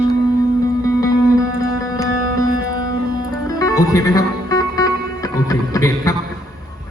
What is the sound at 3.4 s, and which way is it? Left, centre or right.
Music, centre.